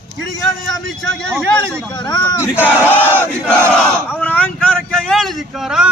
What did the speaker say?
ಕಿಡಿಗೇಡಿ ಅಮಿತ್ ಶಾಗೆ ಹೇಳಿ ಧಿಕ್ಕಾರ. ಅವರ ಅಹಂಕಾರಕ್ಕೆ ಹೇಳಿ ಧಿಕ್ಕಾರ.